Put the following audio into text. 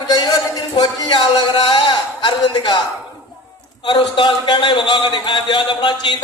जाइयो, नितिन फौजी यहाँ लग रहा है अरविंद का। और उस्ताद कहना ही भगा का दिखा दिया अपना चीता।